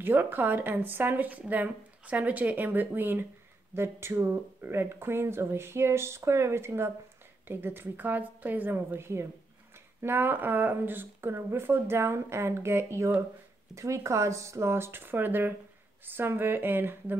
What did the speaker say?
Your card and sandwich it in between the two red queens over here. Square everything up. Take the three cards, place them over here. Now I'm just gonna riffle down and get your three cards lost further somewhere in the